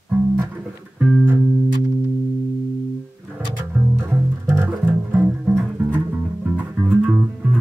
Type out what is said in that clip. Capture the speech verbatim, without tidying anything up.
(no speech)